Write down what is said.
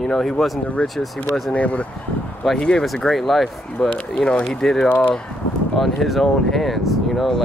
He wasn't the richest, he wasn't able to, like, he gave us a great life, but he did it all on his own hands.